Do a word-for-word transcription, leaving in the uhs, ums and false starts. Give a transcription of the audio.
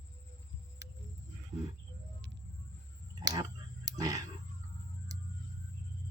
ครับ นะ